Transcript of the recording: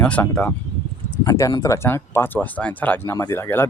न सांगता आणि त्यानंतर अचानक 5 वाजता यांचा राजीनामा दिला गेला.